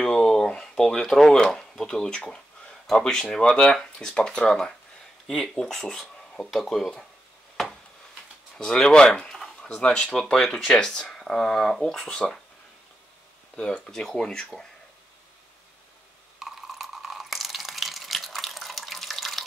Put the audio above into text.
Пол-литровую бутылочку. Обычная вода из-под крана и уксус. Вот такой вот. Заливаем, значит, вот по эту часть уксуса. Так, потихонечку.